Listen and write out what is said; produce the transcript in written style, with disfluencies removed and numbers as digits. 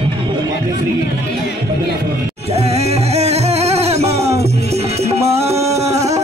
मान्य श्री जय माँ।